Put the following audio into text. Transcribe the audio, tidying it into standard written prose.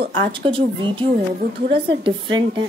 तो आज का जो वीडियो है वो थोड़ा सा डिफरेंट है।